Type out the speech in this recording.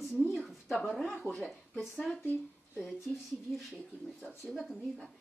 Зміг в таборах уже писати ті всі вірші, які він писав. Ціла книга.